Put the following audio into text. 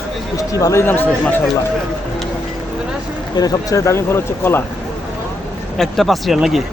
বৃষ্টি ভালোই নামছে মাশাআল্লাহ। এখানে সবচেয়ে দামি ফল হচ্ছে কলা, একটা 5 রিয়াল নাকি?